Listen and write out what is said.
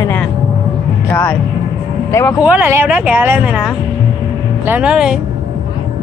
Nè. Rồi. Leo qua khu đó là leo đó kìa, leo này nè. Leo nó đi.